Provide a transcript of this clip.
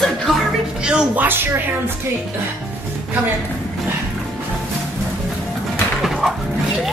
The garbage. Ew, wash your hands, Kate. Come here.